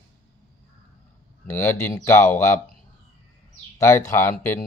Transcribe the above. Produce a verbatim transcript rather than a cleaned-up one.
เหนือดินเก่าครับ ใต้ฐานเป็น